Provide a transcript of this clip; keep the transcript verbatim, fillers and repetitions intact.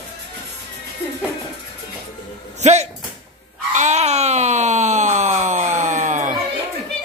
Sí. ¡Ah!